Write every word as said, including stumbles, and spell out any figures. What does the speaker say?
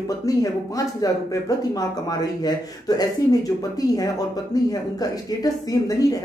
पत्नी है वो पांच हजार रुपए प्रति माह कमा रही है, तो ऐसे में जो पति है और पत्नी है उनका स्टेटस सेम नहीं रह।